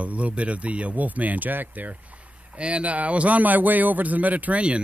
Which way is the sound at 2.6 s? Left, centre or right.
Right.